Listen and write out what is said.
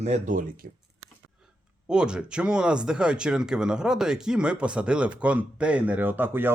Недоліків. Отже, чому у нас здихають черенки винограду, які ми посадили в контейнери? Отак я.